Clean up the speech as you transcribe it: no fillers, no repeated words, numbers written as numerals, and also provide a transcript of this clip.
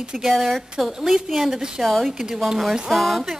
Together till at least the end of the show. You can do one more song.